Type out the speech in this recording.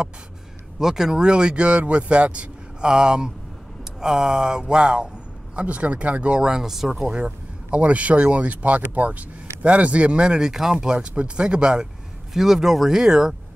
Looking really good with that. Wow. I'm just going to kind of go around the circle here. I want to show you one of these pocket parks. That is the amenity complex, but think about it. If you lived over here,